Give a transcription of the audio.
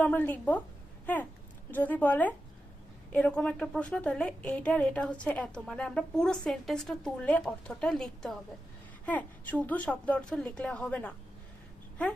আমরা লিখবো। হ্যাঁ, যদি বলে এরকম একটা প্রশ্ন, তাহলে এইটার এটা হচ্ছে এত, মানে আমরা পুরো সেন্টেন্সটা তুলে অর্থটা লিখতে হবে। হ্যাঁ, শুধু শব্দ অর্থ লিখলে হবে না। হ্যাঁ।